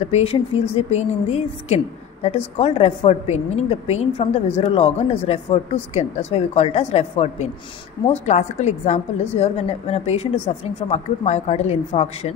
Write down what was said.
The patient feels the pain in the skin. That is called referred pain, meaning the pain from the visceral organ is referred to skin. That's why we call it as referred pain. Most classical example is here when a patient is suffering from acute myocardial infarction.